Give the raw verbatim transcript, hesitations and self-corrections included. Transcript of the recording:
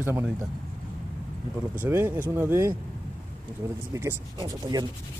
Esta monedita. Y por lo que se ve es una de... Vamos a ver de qué es. Vamos a tallarlo.